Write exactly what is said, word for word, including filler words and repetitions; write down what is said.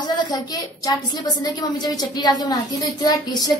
ज़्यादा घर के चाट इसलिए पसंद है कि मम्मी जब ये चटनी डाल के बनाती है तो इतना टेस्टी।